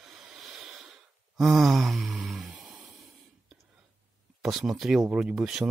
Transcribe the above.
Посмотрел, вроде бы все.